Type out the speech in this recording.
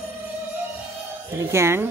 And again,